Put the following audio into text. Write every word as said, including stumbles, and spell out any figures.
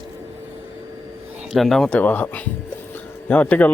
രണ്ടാമത്തെ വാഹ. ഞാൻ ഒറ്റയ്ക്കുള്ള.